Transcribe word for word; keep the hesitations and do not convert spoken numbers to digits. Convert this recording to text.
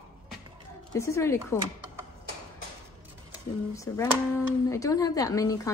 This is really cool. So it moves around. I don't have that many